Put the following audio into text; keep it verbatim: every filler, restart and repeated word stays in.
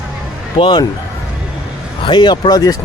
पण हाही आपला देश.